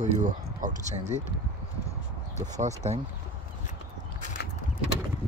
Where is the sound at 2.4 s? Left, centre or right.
Right.